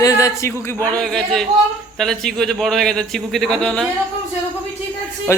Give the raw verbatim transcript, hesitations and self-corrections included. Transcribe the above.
চিকু কি বড় হয়ে গেছে? তাহলে চিকু হচ্ছে বড় হয়ে গেছে, চিকু খেতে কথা না। যেরকম সেরকমই ঠিক আছে।